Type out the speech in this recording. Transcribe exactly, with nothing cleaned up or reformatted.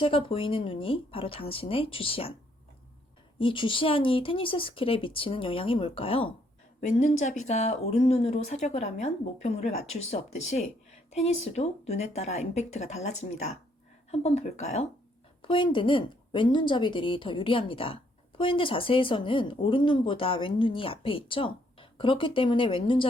제가 보이는 눈이 바로 당신의 주시안. 이 주시안이 테니스 스킬에 미치는 영향이 뭘까요? 왼눈잡이가 오른눈으로 사격을 하면 목표물을 맞출 수 없듯이 테니스도 눈에 따라 임팩트가 달라집니다. 한번 볼까요? 포핸드는 왼눈잡이들이 더 유리합니다. 포핸드 자세에서는 오른눈보다 왼눈이 앞에 있죠? 그렇기 때문에 왼눈잡이